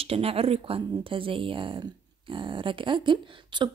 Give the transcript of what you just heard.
ኣዕርዩ እኳ እንተዘይ ረግአ ግን ጽቡቕ።